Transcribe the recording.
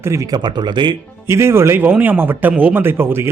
தெரிவிக்கப்பட்டுள்ளது. இதேவேளை வவுனியா மாவட்டம் ஓமந்தை பகுதியில்